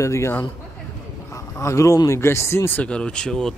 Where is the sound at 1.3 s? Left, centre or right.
Left.